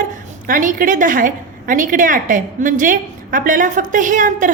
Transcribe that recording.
आणि इकडे 10 आहे आणि इकडे 8 आहे, म्हणजे आपल्याला फक्त हे अंतर.